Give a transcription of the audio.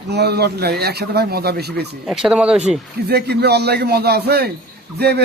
লট নাই, একসাথে ভাই মজা বেশি বেশি। একসাথে মজা বেশি। কি যে কিনবে অনলাইনে মজা আছে যে।